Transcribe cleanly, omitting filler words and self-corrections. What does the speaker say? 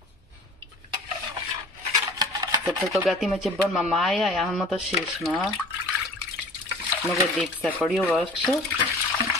Sepse këto gatime që bën mamaja janë më të shijshme, ë? Nuk e di pse për ju është kështu.